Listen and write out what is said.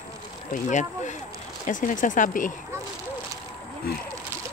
Ayan. Kasi nagsasabi eh.